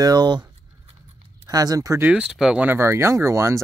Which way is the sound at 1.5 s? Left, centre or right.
Right.